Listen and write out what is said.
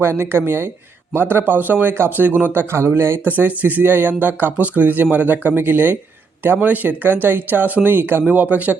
रुपयांनी कमी आहे. मात्र पावसामुळे कापसाची गुणवत्ता खालावली आहे. तसेच CCI यंदा कापूस खरेदीची मर्यादा कमी केली आहे. त्यामुळे शेतकऱ्यांच्या इच्छा असूनही कमी व अपेक्षा.